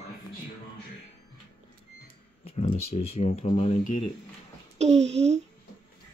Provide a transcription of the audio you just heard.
Trying to see if she gonna come out and get it. Mm-hmm.